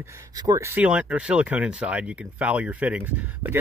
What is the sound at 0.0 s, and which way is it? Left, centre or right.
Speech, right.